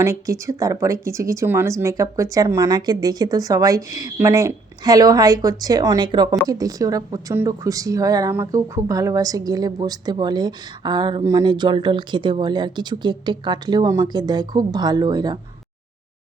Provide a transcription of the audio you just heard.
অনেক কিছু। তারপরে কিছু কিছু মানুষ মেকআপ করছে, আর মানাকে দেখে তো সবাই মানে হ্যালো হাই করছে অনেক রকম। দেখে ওরা প্রচণ্ড খুশি হয় আর আমাকেও খুব ভালোবাসে, গেলে বসতে বলে আর মানে জল টল খেতে বলে, আর কিছু কেক টেক কাটলেও আমাকে দেয়, খুব ভালো এরা।